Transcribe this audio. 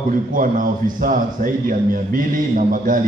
Kulikuwa na ofisa zaidi ya 200 na magari.